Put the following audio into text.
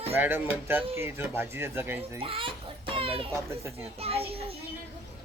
Madam म्हणतात की जर भाजी देत जा काहीतरी, मॅडम पापड चटणी देतात.